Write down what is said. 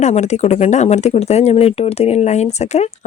അമർത്തി കൊടുക്കണ്ട. അമർത്തി കൊടുത്താൽ നമ്മൾ ഇട്ട് കൊടുത്തിരിക്കുന്ന ലൈൻസൊക്കെ.